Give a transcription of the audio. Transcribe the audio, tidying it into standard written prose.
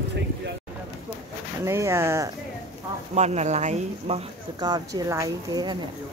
នេះបណ្ណាល័យរបស់សាកលវិទ្យាល័យគេនេះ។